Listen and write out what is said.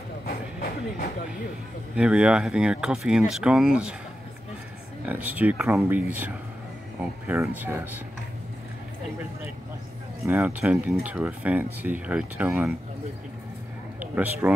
Here we are having a coffee and scones at Stu Crombie's old parents' house. Now turned into a fancy hotel and restaurant.